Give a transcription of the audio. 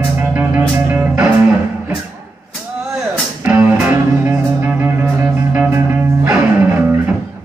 (no speech)